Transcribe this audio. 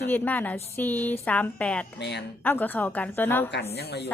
ชีวิตมาน่ะ438 แมน เอ้าก็เข้ากันตัวเนาะ เข้ากันยังมาอยู่